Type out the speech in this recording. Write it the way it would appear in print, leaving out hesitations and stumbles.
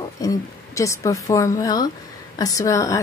and just perform well, as well